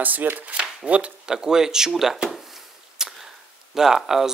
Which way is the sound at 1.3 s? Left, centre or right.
Centre.